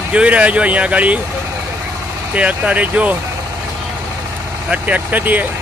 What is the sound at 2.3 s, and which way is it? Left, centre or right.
Speech, centre.